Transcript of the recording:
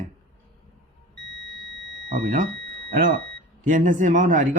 ဟုတ်ပြီနော်။အဲ့တော့ဒီကနှစ်စင်ပေါင်းထားဒီ။